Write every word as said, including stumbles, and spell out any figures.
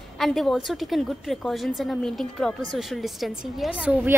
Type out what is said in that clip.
And they've also taken good precautions and are maintaining proper social distancing here. So we